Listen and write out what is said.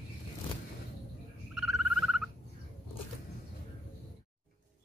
(no speech)